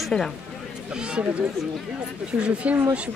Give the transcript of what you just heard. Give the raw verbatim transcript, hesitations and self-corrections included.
Je fais là. Je sais pas trop. Tu veux que je filme? Moi, je suis.